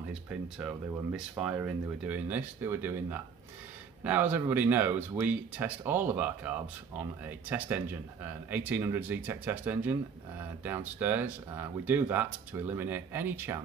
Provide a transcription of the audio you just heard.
His Pinto. They were misfiring, they were doing this, they were doing that. Now, as everybody knows, we test all of our carbs on a test engine, an 1800 Zetec test engine downstairs. We do that to eliminate any chance.